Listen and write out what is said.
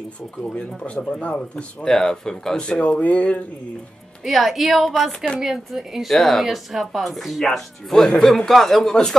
Foi o que eu ouvi, não presta para nada, está-se bem. É, foi um bocado assim. Comecei a ouvir e. Yeah, e eu basicamente instruí estes rapazes. Criaste. Foi um bocado.